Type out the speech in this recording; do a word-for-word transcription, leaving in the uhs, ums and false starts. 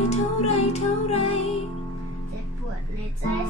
เท่าไรเท่าไร เจ็บปวดในใจ